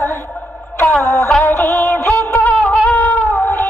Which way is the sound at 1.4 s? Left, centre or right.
Left.